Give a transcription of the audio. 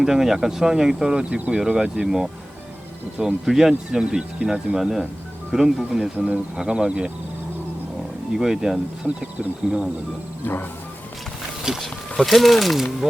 농장은 약간 수확량이 떨어지고 여러 가지 뭐 좀 불리한 지점도 있긴 하지만은 그런 부분에서는 과감하게 이거에 대한 선택들은 분명한 거죠. 그렇지. 겉에는 뭐.